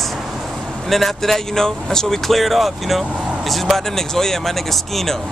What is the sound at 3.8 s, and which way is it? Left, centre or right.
A man's voice, centre.